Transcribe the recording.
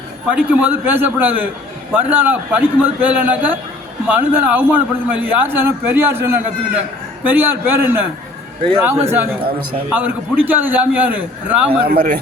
படிக்கும்போது பேசக்கூடாது. வரலாறு படிக்கும்போது பேசலைனாக்கா மனிதனை அவமானப்படுத்த மாதிரி. யார் சொன்னா? பெரியார் சொன்னா கற்றுக்கிட்டேன். பெரியார் பேர் என்ன? ராமசாமி. அவருக்கு பிடிக்காத சாமியார் ராமர்.